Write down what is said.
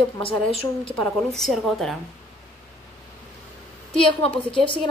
Που μας αρέσουν και παρακολούθηση αργότερα. Τι έχουμε αποθηκεύσει για να